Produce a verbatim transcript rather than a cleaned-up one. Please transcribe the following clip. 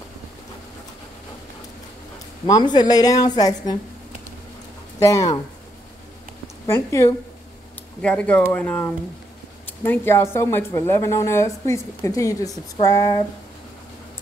Mama said lay down, Saxton. Down. Thank you. Gotta go, and um, thank y'all so much for loving on us. Please continue to subscribe.